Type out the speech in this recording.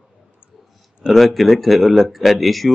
Right click هيقول لك add issue.